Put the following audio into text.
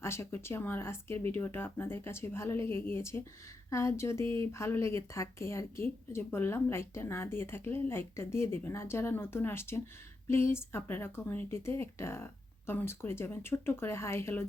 আশা করছি আমার আজকের ভিডিওটা আপনাদের কাছে ভালো লেগে গিয়েছে। আর যদি ভালো লেগে থাকে আর কি, যে বললাম লাইকটা না দিয়ে থাকলে লাইকটা দিয়ে দেবেন। আর যারা নতুন আসছেন প্লিজ আপনারা কমিউনিটিতে একটা কমেন্টস করে যাবেন, ছোট্ট করে হাই হ্যালো।